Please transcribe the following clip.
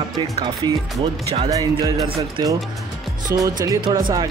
पे काफ़ी बहुत ज़्यादा एंजॉय कर सकते हो। सो चलिए थोड़ा सा।